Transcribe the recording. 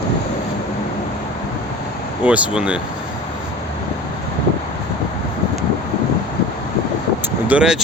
Ось вони. До речі,